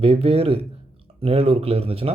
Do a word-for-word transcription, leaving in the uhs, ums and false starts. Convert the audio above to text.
வெவ்வேறு நிழலுருக்கள் இருந்துச்சுன்னா.